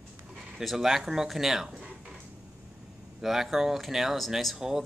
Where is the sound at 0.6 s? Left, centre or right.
Centre.